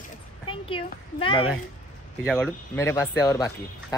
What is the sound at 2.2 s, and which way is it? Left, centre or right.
Speech, centre.